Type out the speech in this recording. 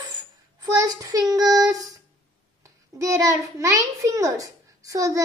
First fingers. There are 9 fingers. So the